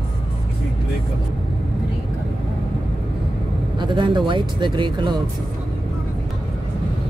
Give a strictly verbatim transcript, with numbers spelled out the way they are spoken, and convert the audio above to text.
See, grey color. Grey color. Other than the white, the grey color also.